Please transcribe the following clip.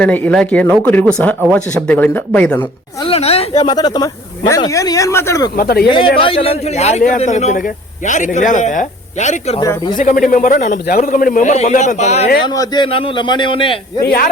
ಇಲಾಖೆಯ ನೌಕರರಿಗೂ ಸಹ ಅವಾಚ್ಯ ಶಬ್ದಗಳಿಂದ ಬೈದನು. ಅಲ್ಲಣ್ಣ. ಏ, ಮಾತಾಡತ್ತಮ್ಮ. ಏನ್ ಮಾತಾಡ್ಬೇಕು? ಮಾತಾಡ. ಏ, ಬಾ ಇಲ್ಲಿ ಅಂತ ಹೇಳಿ ಯಾರಿಗ್ ಕರ್ದೆ ನೀನು? ಯಾರಿಗ್ ಕರ್ದೆ? ಯಾರಿಗ್ ಕರ್ದೆ? DC committee member, ನಾನು ಜಾಗೃತ ಕಮಿಟಿ ಮೆಂಬರ್ ಬಂದೆ ಅಂತಂದ್ರೆ. ನಾನು ಅದೇ, ನಾನು ಲಮಾಣಿಯವನೇ. ನೀ ಯಾರು?